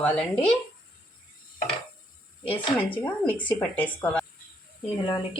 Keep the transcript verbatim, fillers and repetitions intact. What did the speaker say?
వేసి మంచిగా మిక్సీ పట్టేసుకోవాలి. ఇందులోనికి.